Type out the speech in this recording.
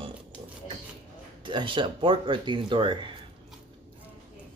Siya, pork or tinidor?